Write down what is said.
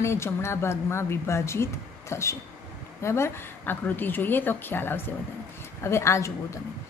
અને જમણા ભાગમાં વિભાજિત થશે, બરાબર? આકૃતિ જોઈએ તો ખ્યાલ આવશે વધારે. હવે આ જુઓ તમે.